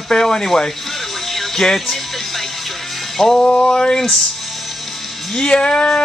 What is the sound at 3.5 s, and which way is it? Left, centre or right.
Speech, left.